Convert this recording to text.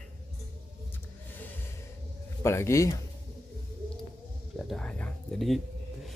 Apalagi ya dah ya. Jadi.